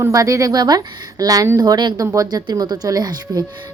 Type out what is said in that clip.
বাদেই দেখবে আবার লাইন ধরে একদম বরযাত্রীর মতো চলে আসবে।